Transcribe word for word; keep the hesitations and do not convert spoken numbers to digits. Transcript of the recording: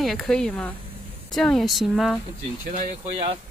也可以吗？这样也行吗？进去了也可以啊。